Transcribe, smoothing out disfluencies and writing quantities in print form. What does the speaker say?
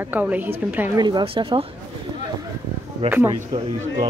Our goalie, he's been playing really well so far. Come on. Referee's got his gloves.